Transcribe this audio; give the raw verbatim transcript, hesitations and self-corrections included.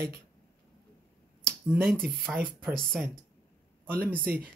ninety-five percent, or let me say.